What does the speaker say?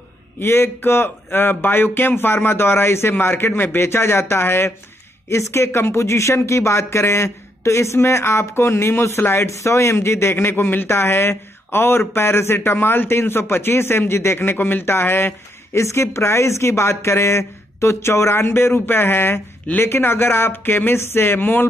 ये एक biochem pharma द्वारा इसे मार्केट में बेचा जाता है। इसके कंपोजिशन की बात करें तो इसमें आपको निमेसुलाइड 100 mg देखने को मिलता है और पैरासीटामॉल 325 mg देखने को मिलता है। इसकी प्राइस की बात करें तो 94 रुपये है, लेकिन अगर आप केमिस्ट से मॉल।